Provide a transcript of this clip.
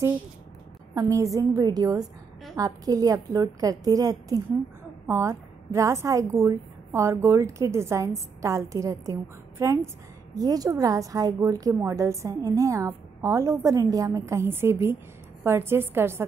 Amazing videos आपके लिए upload करती रहती हूँ और brass high gold और गोल्ड के डिज़ाइंस डालती रहती हूँ। फ्रेंड्स, ये जो brass high gold के मॉडल्स हैं इन्हें आप ऑल ओवर इंडिया में कहीं से भी परचेस कर सकते।